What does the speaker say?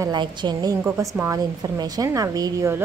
Like చేయండి. ఇంకొక small information, నా వీడియోలో.